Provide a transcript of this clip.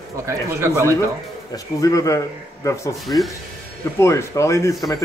Ok, vou jogar com ela então. É exclusiva da versão Switch. Depois, para além disso, também.